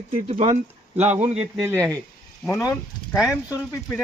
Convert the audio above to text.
तटबंद लागून घेतलेली आहे. म्हणून कायमस्वरूपी पिढ्या.